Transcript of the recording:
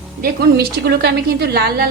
দেখুন মিষ্টিগুলোকে আমি কিন্তু লাল লাল